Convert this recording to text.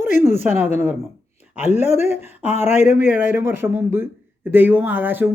പറയുന്നത് സനാതനധർമ്മം. അല്ലാതെ 6000 7000 വർഷം മുമ്പ് ദൈവം ആകാശവും